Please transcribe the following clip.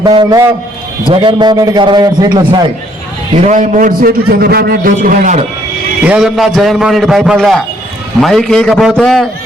జగన్మోహన్ రెడ్డికి 67 సీట్లు వచ్చినాయి. 23 సీట్లు చంద్రబాబు నాయుడు దోచుకుపోయినాడు. ఏదున్నా జగన్మోహన్ రెడ్డి భయపడలే. మైక్ వేయకపోతే.